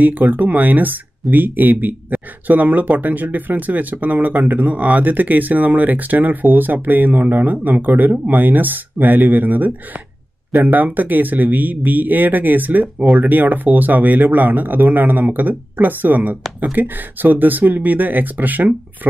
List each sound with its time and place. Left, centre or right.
0.0 s speech: right